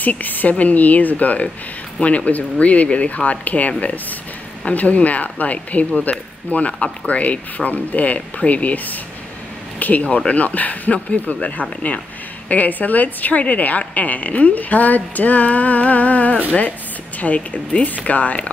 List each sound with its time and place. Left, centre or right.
0.0 s a woman's voice: left
9.8 s a sound: left
10.0 s speech: left
12.4 s a woman's voice: left